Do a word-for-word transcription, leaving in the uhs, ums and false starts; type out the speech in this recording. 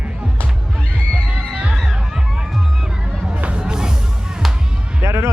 เดี๋ยวเดี๋ยว.